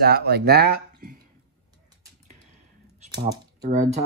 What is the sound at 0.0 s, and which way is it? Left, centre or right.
Speech, right.